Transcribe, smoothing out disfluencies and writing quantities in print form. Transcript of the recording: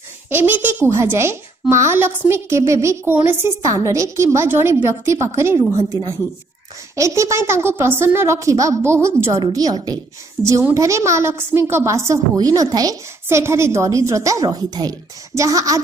ଏମିତି କୁହାଯାଏ, ମା ଲକ୍ଷ୍ମୀ କେବେ ବି କୌଣସି ସ୍ଥାନରେ କିମ୍ବା ଜଣେ ବ୍ୟକ୍ତି ପାଖରେ ରୁହନ୍ତି ନାହିଁ। ଏଥିପାଇଁ ତାଙ୍କୁ ପ୍ରସନ୍ନ ରଖିବା ବହୁତ ଜରୁରୀ ଅଟେ। ଯେଉଁଠାରେ ମା ଲକ୍ଷ୍ମୀଙ୍କ ବାସ ହୋଇନଥାଏ, ସେଠାରେ ଦରିଦ୍ରତା ରହିଥାଏ, ଯାହା।